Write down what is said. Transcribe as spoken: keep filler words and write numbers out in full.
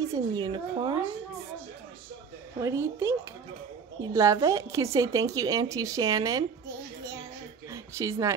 And unicorns. What do you think? You love it? Can you say thank you, Auntie Shannon? Thank you. She's not.